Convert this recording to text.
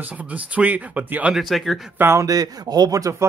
This tweet, but The Undertaker found it. A whole bunch of fucking